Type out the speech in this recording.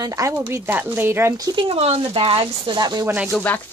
I will read that later. I'm keeping them all in the bags so that way when I go back